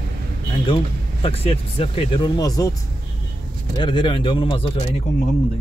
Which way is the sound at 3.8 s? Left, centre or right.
Centre.